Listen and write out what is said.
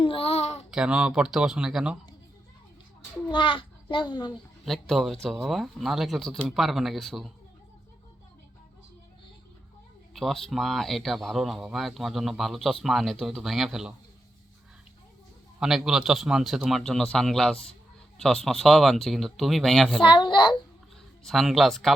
কেন পড়তে বসো না কেন? না, লিখতে হবে তো বাবা, না লিখলে তো তুমি পারবে না কিছু। চশমা এটা ভালো না বাবা, তোমার জন্য ভালো চশমা আনে, তুমি তো ভেঙে ফেলো। অনেকগুলো চশমা আনছে তোমার জন্য, সানগ্লাস, চশমা সব আনছে, কিন্তু তুমি ভেঙে ফেলো। সানগ্লাস।